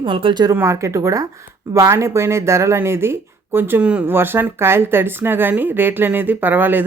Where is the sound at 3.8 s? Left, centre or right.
Right.